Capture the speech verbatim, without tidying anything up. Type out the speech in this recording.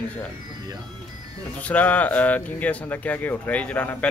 अच्छा। जी हाँ। दूसरा किंगे असां तक्केआ कि होटलै जेह्ड़ा ना।